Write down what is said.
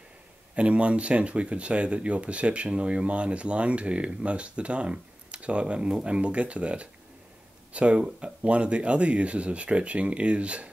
And in one sense, we could say that your perception or your mind is lying to you most of the time. So, and we'll get to that. So one of the other uses of stretching is